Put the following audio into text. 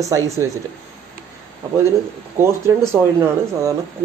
Size വെച്ചിട്ട്. അപ്പോൾ ഇതിൽ കോഴ്സ് ഗ്രെയിൻഡ് സോയിലിനാണ് സാധാരണ.